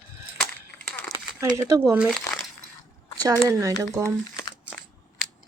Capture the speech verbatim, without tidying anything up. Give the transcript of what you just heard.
আর এটা তো গমের, চালের নয়, এটা গম।